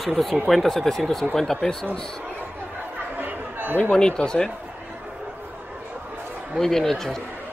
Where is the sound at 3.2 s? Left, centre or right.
Right.